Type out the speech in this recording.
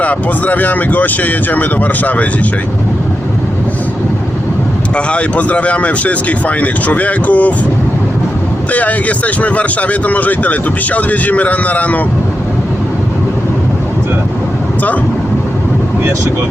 Pozdrawiamy Gosię, jedziemy do Warszawy dzisiaj. Aha, i pozdrawiamy wszystkich fajnych człowieków. Ty, a jak jesteśmy w Warszawie, to może i Teletubisia odwiedzimy na rano. Co? Jeszcze go.